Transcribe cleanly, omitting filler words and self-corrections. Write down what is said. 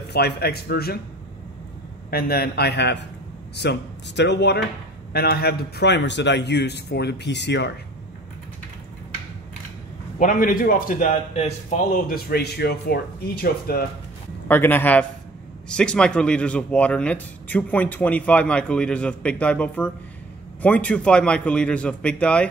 5X version. And then I have some sterile water, and I have the primers that I used for the PCR. What I'm going to do after that is follow this ratio for each of the are going to have 6 microliters of water in it, 2.25 microliters of BigDye buffer, 0.25 microliters of BigDye.